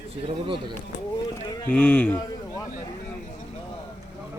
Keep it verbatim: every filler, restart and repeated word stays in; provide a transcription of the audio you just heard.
शिक्रापूरला होतं काय? हम्म.